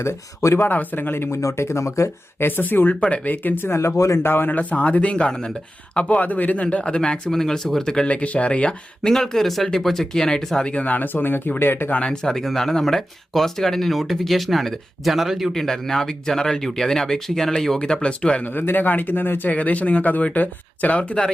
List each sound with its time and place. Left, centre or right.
0.0 s speech: left
0.7 s speech: left
1.4 s speech: left
2.4 s speech: left
2.9 s speech: left
3.7 s speech: left
3.9 s speech: left
4.2 s speech: left; by 9.1 s centre
9.1 s speech: centre; by 11.9 s left
11.9 s speech: centre
18.4 s speech: left
21.0 s speech: centre